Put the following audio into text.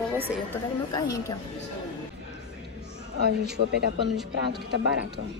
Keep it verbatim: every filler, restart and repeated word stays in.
Pra vocês, eu tô vendo meu carrinho aqui, ó. Ó, a gente foi pegar pano de prato que tá barato, ó.